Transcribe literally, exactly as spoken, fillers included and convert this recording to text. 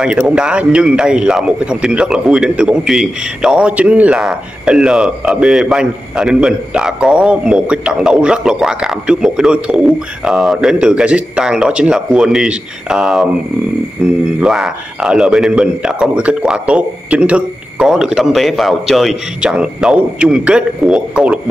Gì tới bóng đá, nhưng đây là một cái thông tin rất là vui đến từ bóng chuyền, đó chính là lờ bê Bank Ninh Bình đã có một cái trận đấu rất là quả cảm trước một cái đối thủ uh, đến từ Kazakhstan, đó chính là Kuani, uh, và lờ bê Ninh Bình đã có một cái kết quả tốt, chính thức có được cái tấm vé vào chơi trận đấu chung kết của câu lạc bộ.